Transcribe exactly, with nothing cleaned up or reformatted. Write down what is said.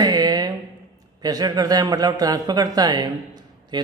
ये फैसिलिटेट करता है, मतलब ट्रांसफ़र करता है। तो।